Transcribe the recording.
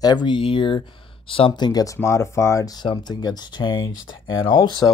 Every year, something gets modified, something gets changed, and also